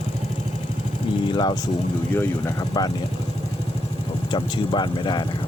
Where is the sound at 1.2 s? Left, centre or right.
Centre.